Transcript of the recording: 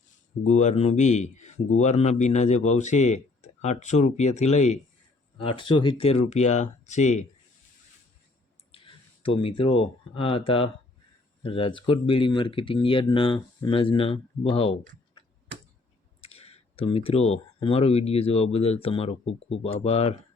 ગુવારનું બી, ગુવારના બીના જે ભાવ છે 800 રૂપિયાથી લઈ 870 રૂપિયા છે. તો મિત્રો, આ હતા રાજકોટ બેડી માર્કેટિંગ યાર્ડના અનાજના ભાવ. તો મિત્રો, અમારો વિડીયો જોવા બદલ તમારો ખૂબ ખૂબ આભાર.